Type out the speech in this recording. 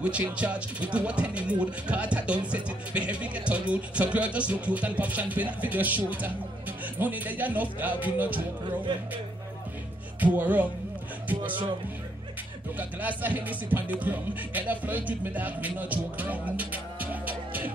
We change charge, we do what any mood. Carter don't set it, we heavy get a load. So girl just look cute and pop champagne at video shoot. Money they enough, dog, we no joke round. Pour rum, toast rum. Broke a glass of Hennessy on the ground. Get a flirt with me dog, me no joke round.